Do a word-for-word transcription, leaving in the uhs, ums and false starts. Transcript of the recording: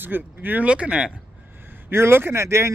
You're looking at. You're looking at Daniel.